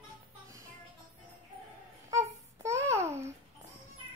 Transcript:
What's this?